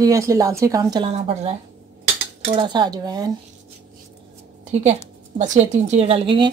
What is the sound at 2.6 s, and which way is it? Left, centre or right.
Speech, centre.